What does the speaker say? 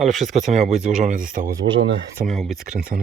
Ale wszystko, co miało być złożone, zostało złożone. Co miało być skręcone,